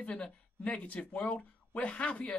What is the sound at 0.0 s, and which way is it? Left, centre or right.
Speech, left.